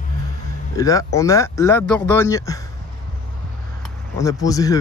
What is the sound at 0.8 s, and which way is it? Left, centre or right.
Speech, centre.